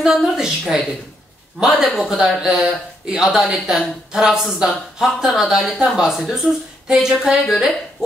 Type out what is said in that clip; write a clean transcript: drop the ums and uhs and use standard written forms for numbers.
Zindanları da şikayet edin. Madem o kadar adaletten, tarafsızdan, haktan, adaletten bahsediyorsunuz, TCK'ya göre